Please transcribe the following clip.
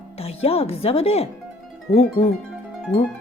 Та як заведе? Гу-гу, гу.